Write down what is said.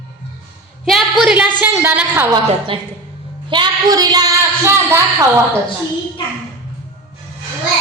ह्या पुरीला शेंगदाणा खाऊ वाटत नाही, ह्या पुरीला कांदा खाऊ वाटत नाही.